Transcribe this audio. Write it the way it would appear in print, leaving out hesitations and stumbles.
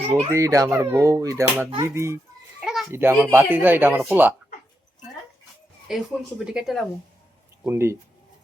বৌদি, এটা আমার বউ, এটা আমার দিদি, এটা আমার বাতিজা, এটা আমার পোলা। এই ফুলকপিটি কেটে লামু। কুন্ডি।